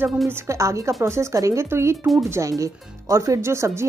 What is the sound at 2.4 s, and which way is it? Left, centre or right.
Speech, centre.